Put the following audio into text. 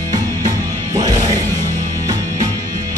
My life.